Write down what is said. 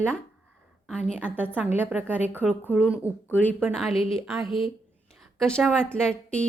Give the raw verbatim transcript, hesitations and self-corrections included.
आणि आता चांगल्या प्रकारे खळखळून उकळी पण आलेली आहे. कशा वाटल्या टी?